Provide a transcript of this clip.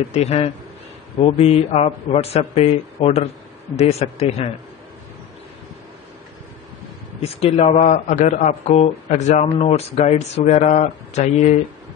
देते हैं, वो भी आप व्हाट्सएप पे ऑर्डर दे सकते हैं। इसके अलावा अगर आपको exam notes, guides वगैरह चाहिए।